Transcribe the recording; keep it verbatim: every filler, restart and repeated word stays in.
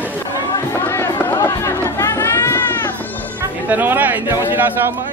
Tita Nora, hindi ako sinasama.